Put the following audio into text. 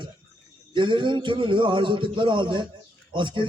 Gelirinin tümünü harcadıkları halde askeri